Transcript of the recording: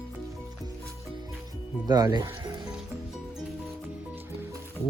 Далі.